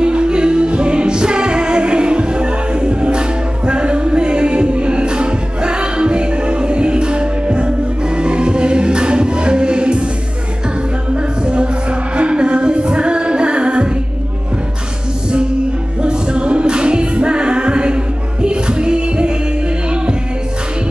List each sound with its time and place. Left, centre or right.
0.0 s music: right
11.1 s music: right
16.0 s music: right